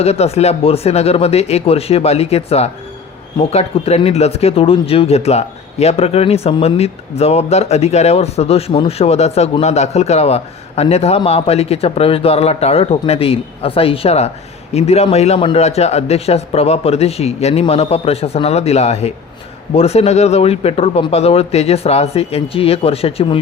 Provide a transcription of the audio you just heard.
लगत असलेल्या बोरसेनगरमध्ये एक वर्षीय बालिकेचा मोकाट कुत्र्यांनी लचके तोडून जीव घेतला. या प्रकरणी संबंधित जबाबदार अधिकाऱ्यावर सदोष मनुष्यवधाचा गुन्हा दाखल करावा, अन्यथा महापालिकेच्या प्रवेशद्वाराला टाळं ठोकण्यात येईल, असा इशारा इंदिरा महिला मंडळाच्या अध्यक्षा प्रभा परदेशी यांनी मनपा प्रशासनाला दिला आहे. बोरसेनगरजवळील पेट्रोल पंपाजवळ तेजस राहसे यांची एक वर्षाची मुलगी.